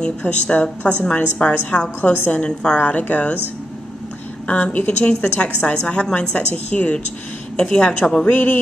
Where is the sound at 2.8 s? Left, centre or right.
Left.